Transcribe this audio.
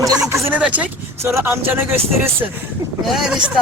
Amcanın kızını da çek, sonra amcana gösterirsin. Yani işte.